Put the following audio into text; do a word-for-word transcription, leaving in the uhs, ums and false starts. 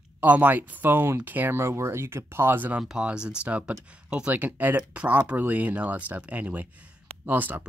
on my phone camera where you could pause and unpause and stuff, but hopefully I can edit properly and all that stuff. Anyway, I'll stop.